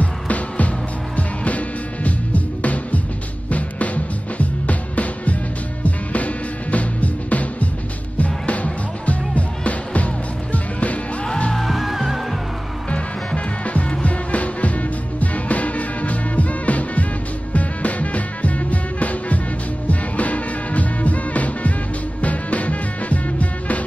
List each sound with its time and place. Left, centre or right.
0.0 s music: left
9.0 s music: left
11.7 s music: centre
14.0 s music: left